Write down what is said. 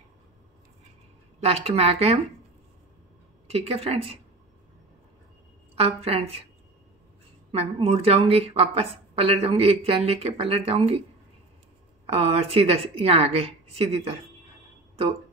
Last में आ गए हम, ठीक है फ्रेंड्स। अब फ्रेंड्स मैं मुड़ जाऊंगी, वापस पलट जाऊंगी, एक चैन लेके पलट जाऊंगी और सीधा यहाँ आ गए सीधी तरफ। तो।